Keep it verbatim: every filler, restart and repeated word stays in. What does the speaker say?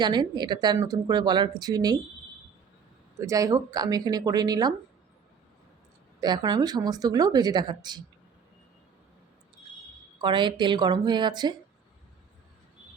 জানেন, এটা তো আর নতুন করে বলার কিছুই নেই। তো যাই হোক, আমি এখানে করে নিলাম। তো এখন আমি সমস্তগুলো ভেজে দেখাচ্ছি। কড়াইয়ের তেল গরম হয়ে গেছে।